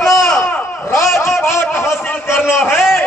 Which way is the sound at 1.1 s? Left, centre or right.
Left.